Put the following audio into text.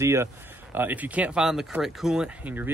If you can't find the correct coolant in your